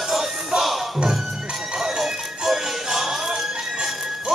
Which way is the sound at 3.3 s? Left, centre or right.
Right.